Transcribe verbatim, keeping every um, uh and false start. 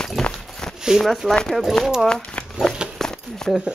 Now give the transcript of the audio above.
He must like her more.